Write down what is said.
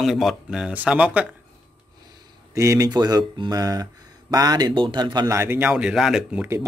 Cái bọt sa móc á, thì mình phối hợp 3 đến 4 thành phần lại với nhau để ra được một cái.